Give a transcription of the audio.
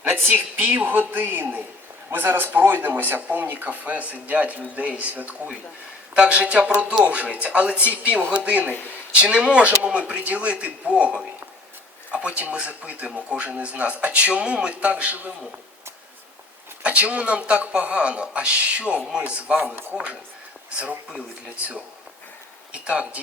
На цих півгодини ми зараз пройдемося, повні кафе, сидять людей, святкують. Так життя продовжується, але ці півгодини чи не можемо ми приділити Богові? А потім ми запитуємо кожен із нас, а чому ми так живемо? А чому нам так погано? А що ми з вами кожен зробили для цього? І так,